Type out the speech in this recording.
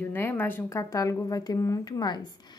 Né? Mas no catálogo vai ter muito mais.